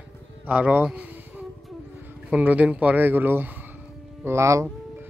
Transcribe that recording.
আরও 15 দিন পরে এগুলো লাল।